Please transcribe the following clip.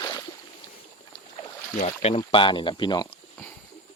หยอดไปน้ำปลานี่แหละพี่น้อง